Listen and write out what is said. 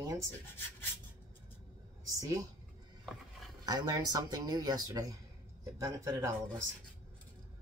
Fancy. See? I learned something new yesterday. It benefited all of us.